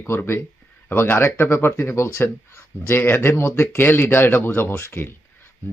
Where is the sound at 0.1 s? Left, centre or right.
Left.